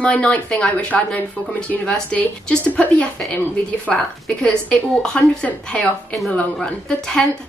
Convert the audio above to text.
My ninth thing I wish I'd known before coming to university, just to put the effort in with your flat, because it will 100% pay off in the long run. The 10th